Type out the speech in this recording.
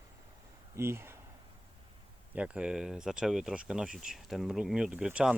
I jak zaczęły troszkę nosić ten miód gryczany,